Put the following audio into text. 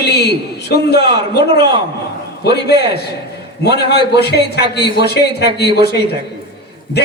সুন্দর মনোরম পরিবেশ, মনে হয় বসেই থাকি, বসেই থাকি, বসেই থাকি।